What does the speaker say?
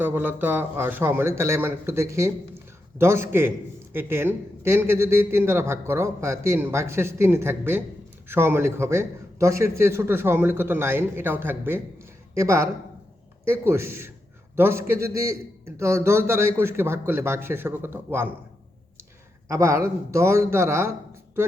বলতো সহমৌলিক? তাহলে আমরা একটু দেখি। 10কে এই 10কে যদি 3 দ্বারা ভাগ করো, বা 3 ভাগশেষ 3ই থাকবে, সহমৌলিক হবে। 10-এর চেয়ে ছোটো সহমৌলিক কত? 9, এটাও থাকবে। এবার 21, 10কে যদি 10 দ্বারা 21কে ভাগ করলে ভাগশেষ হবে কত? 1। আবার 10 দ্বারা।